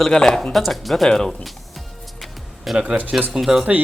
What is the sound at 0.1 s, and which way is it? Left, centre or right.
Speech, centre.